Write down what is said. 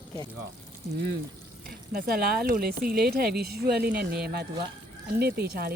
ကဲ မဆလာအဲ့လိုလေးဆီလေးထည့်ပြီးရွှဲရွှဲလေးနဲ့နယ်မှ သူကအနှစ်သေချာလေး။